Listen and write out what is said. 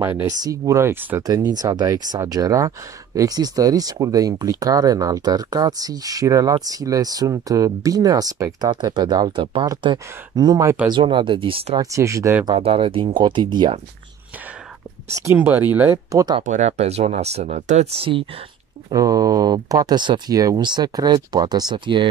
Mai nesigură, există tendința de a exagera, există riscuri de implicare în altercații și relațiile sunt bine aspectate pe de altă parte, numai pe zona de distracție și de evadare din cotidian. Schimbările pot apărea pe zona sănătății, poate să fie un secret, poate să fie